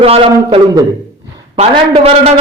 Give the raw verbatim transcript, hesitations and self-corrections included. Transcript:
காலம் கழிந்தது. பன்னெண்டு வருடங்கள்.